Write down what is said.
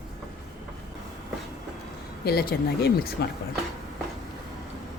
ಎಲ್ಲ ಚೆನ್ನಾಗಿ ಮಿಕ್ಸ್ ಮಾಡ್ಕೊಳ್ಳೋಣ.